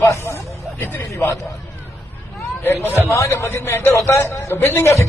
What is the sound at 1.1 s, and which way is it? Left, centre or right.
Speech, left.